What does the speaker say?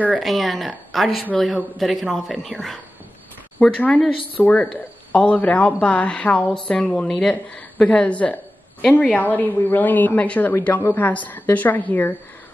And I just really hope that it can all fit in here. We're trying to sort all of it out by how soon we'll need it, because in reality, we really need to make sure that we don't go past this right here.